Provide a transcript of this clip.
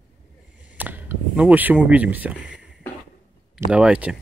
Ну, в общем, увидимся. Давайте.